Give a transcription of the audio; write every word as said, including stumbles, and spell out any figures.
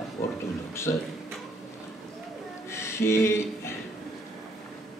Ortodoxă și